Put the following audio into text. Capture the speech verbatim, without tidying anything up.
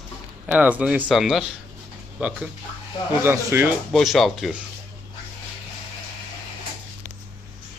En azından insanlar bakın buradan suyu boşaltıyor.